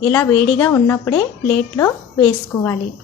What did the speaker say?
ఇలా వేడిగా ఉన్నప్పుడే ప్లేట్లో వేసుకోవాలి.